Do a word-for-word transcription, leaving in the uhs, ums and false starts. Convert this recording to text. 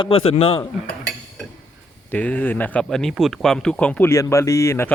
ว่าสันเนาะ เด้อนะครับ อันนี้พูดความทุกข์ของผู้เรียนบาลีนะครับ